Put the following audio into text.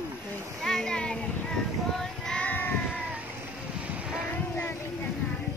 Okay.